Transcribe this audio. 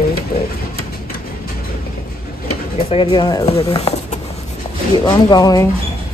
But I guess I got to get on the elevator. Get where I'm going.